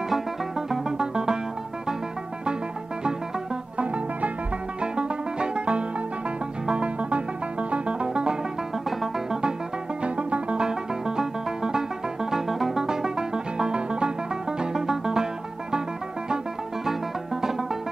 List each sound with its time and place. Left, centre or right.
0.1 s music: centre
4.9 s music: right
10.0 s music: right
10.7 s music: centre
12.8 s music: centre